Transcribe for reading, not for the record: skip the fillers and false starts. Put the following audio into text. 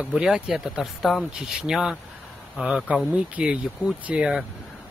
Бурятия, Татарстан, Чечня, Калмыкия, Якутия.